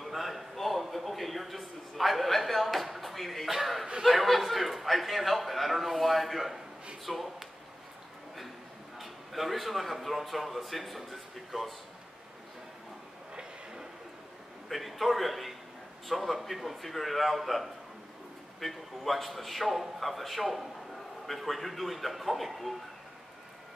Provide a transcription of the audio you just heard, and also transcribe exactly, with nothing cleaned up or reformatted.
Nine. Oh, okay, you're just as uh, I, I bounce between eight and nine. I always do. I can't help it. I don't know why I do it. So, the reason I have drawn some of the Simpsons is because editorially, some of the people figured out that people who watch the show have the show. But when you're doing the comic book,